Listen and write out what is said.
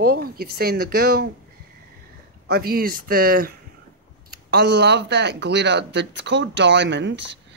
You've seen the girl. I've used the, I love that glitter. It's called Diamond.